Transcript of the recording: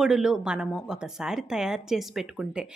పొడులు మనము ఒకసారి తయారు చేసి పెట్టుకుంటే.